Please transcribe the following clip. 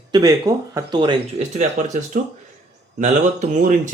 ಎಷ್ಟು ಬೇಕು? 10.5 ಇಂಚು. ಎಷ್ಟಿದೆ ಅಪ್ಪರ್ ಚೆಸ್ಟು? 43 inch.